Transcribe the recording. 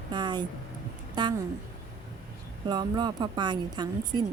รายตั้งล้อมรอบพระปรางค์อยู่ทั้งสิ้น